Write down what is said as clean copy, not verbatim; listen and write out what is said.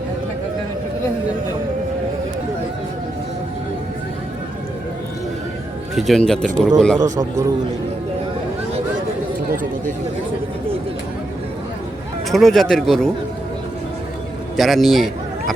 ফিজন জাতের গরুগুলা। সব গরুগুলো ছোট জাতের গরু যারা নিয়ে।